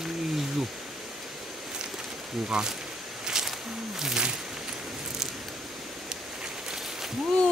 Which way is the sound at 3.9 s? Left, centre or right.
Centre.